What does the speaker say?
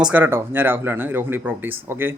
നമസ്കാരം കേട്ടോ, ഞാൻ രാഹുലാണ്, രോഹിണി പ്രോപ്പർട്ടീസ്. ഓക്കെ.